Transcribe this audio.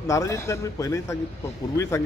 नाराजीच नाही, मी पहिलेही सांगितलं, पूर्वीही सांगितलं.